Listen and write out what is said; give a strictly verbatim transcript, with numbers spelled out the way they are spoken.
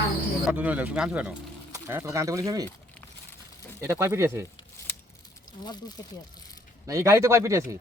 দুজন তুমি আনছো কেন? হ্যাঁ, তোমাকে আনতে বলেছি আমি। এটা কয় পেটি আছে? আমার দু পেটি আছে। না, এই গাড়িতে কয় পেটি আছে?